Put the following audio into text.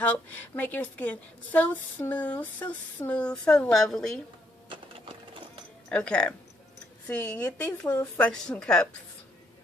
Help make your skin so smooth, so smooth, so lovely. Okay, so you get these little suction cups.